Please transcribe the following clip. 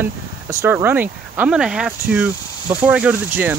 I start running, I'm gonna have to, before I go to the gym,